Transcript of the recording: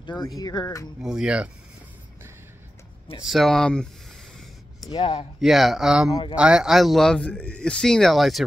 Dirt here. And Well, yeah. So, yeah. Yeah, I love seeing that lightsaber.